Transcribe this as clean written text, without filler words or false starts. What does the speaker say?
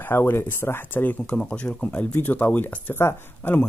أحاول الإسراع حتى لا يكون كما قلت لكم الفيديو طويل أصدقاء. المهم.